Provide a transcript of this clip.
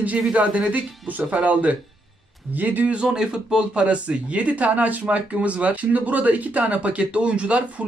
İkinciyi bir daha denedik. Bu sefer aldı. 710 eFootball parası. 7 tane açma hakkımız var. Şimdi burada 2 tane pakette oyuncular full.